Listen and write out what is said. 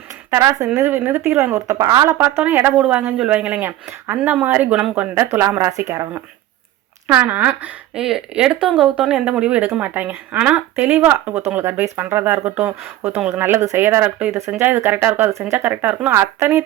தராசு நிறுத்திடுவாங்க. ஒருத்த ஆளை பார்த்தோன்னே எடை போடுவாங்கன்னு சொல்லுவாங்க இல்லைங்க, அந்த மாதிரி குணம் கொண்ட துலாம் ராசிக்காரவங்க. ஆனால் எடுத்தோம் கவுத்தோன்னு எந்த முடிவும் எடுக்க மாட்டாங்க. ஆனால் தெளிவாக ஒருத்தவங்களுக்கு அட்வைஸ் பண்ணுறதா இருக்கட்டும், ஒருத்தவங்களுக்கு நல்லது செய்யறதா இருக்கட்டும், இதை செஞ்சால் இது கரெக்டாக இருக்கும், அதை செஞ்சால் கரெக்டாக இருக்கணும், அத்தனை.